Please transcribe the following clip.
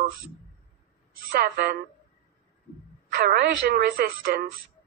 7. Corrosion resistance.